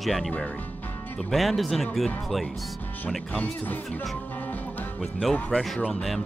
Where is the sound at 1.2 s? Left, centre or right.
Centre.